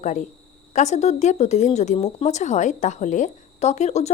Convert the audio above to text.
কাঁচা দুধ দিয়ে প্রতিদিন যদি মুখ মোছা হয় তাহলে ত্বকের উজ্জ্বল।